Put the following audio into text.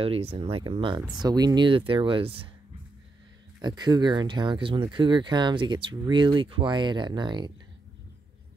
Coyotes in like a month. So we knew that there was a cougar in town, because when the cougar comes, it gets really quiet at night.